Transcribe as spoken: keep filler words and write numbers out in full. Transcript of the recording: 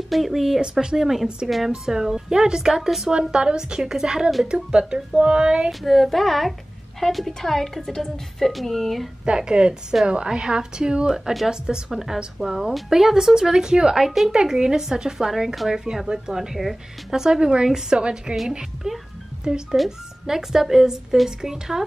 lately, especially on my Instagram. So yeah, I just got this one. Thought it was cute because it had a little butterfly. The back had to be tied because it doesn't fit me that good, so I have to adjust this one as well. But yeah, this one's really cute. I think that green is such a flattering color if you have like blonde hair. That's why I've been wearing so much green. But yeah, there's this. Next up is this green top.